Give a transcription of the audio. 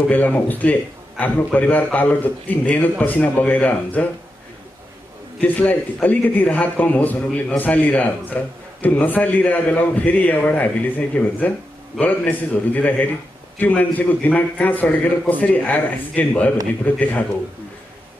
बेलामा उसले आफ्नो परिवार पालन जति मेहनत पसिना बगाइरहेको हुन्छ, त्यसलाई अलिकति राहत कम होस् भनेर उसले नसा लिइरहेको हुन्छ। त्यो नसा लिइरहेको बेलामा फेरि यहाँबाट हामीले चाहिँ के भन्छ, गलत मेसेजहरू दिँदाखेरि त्यो मान्छेको दिमाग कहाँ सड्केर कसरी आएर एक्सिडेन्ट भयो भन्ने कुरो देखाएको हो।